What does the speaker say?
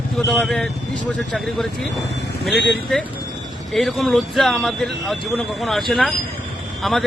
ব্যক্তিগতভাবে 30 বছর চাকরি করেছি মিলিটারিতে। এইরকম লজ্জা আমাদের জীবনে কখনো আসে না। আমাদের।